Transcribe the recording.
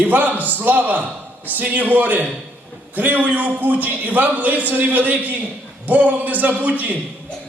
І вам слава, сині гори, кривою окуті, і вам, лицарі великі, Богом не забуті.